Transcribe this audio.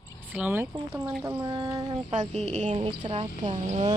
Assalamualaikum teman-teman. Pagi ini cerah banget.